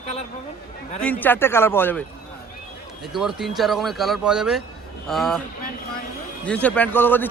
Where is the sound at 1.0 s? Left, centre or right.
Centre.